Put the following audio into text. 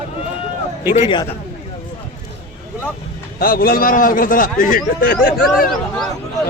पुढे घ्या आता. हा, गुलाल मारा मार चला. एक एक.